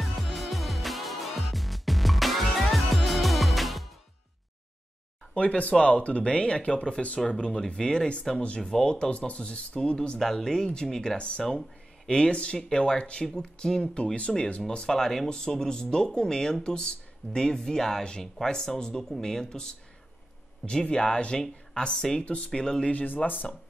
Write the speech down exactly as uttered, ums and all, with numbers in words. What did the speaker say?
Oi pessoal, tudo bem? Aqui é o professor Bruno Oliveira, estamos de volta aos nossos estudos da Lei de Migração. Este é o artigo quinto, isso mesmo, nós falaremos sobre os documentos de viagem. Quais são os documentos de viagem aceitos pela legislação?